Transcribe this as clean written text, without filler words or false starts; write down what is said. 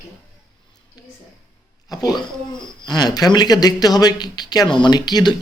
ঠিক আছে? আপু, হ্যাঁ, ফ্যামিলিকে দেখতে হবে কেন, মানে কি?